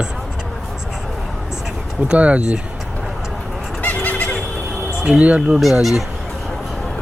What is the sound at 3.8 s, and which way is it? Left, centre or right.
Goat, left.